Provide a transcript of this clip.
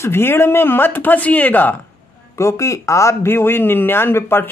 भीड़ में मत फंसिएगा, क्योंकि आप भी वही 99%